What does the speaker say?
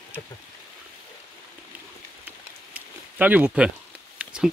딸기 뷔페.